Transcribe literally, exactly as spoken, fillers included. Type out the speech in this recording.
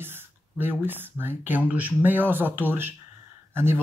Lewis, não é? Que é um dos maiores autores a nível